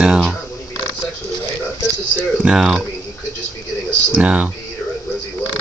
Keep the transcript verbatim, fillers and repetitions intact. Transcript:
No. John wouldn't be having sex with her, right? Not necessarily. No. I mean, he could just be getting a slick No. Pete or a Lindsay Lohan.